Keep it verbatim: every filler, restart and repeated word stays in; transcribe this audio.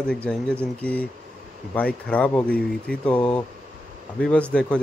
दिख जाएंगे जिनकी बाइक ख़राब हो गई हुई थी। तो अभी बस देखो।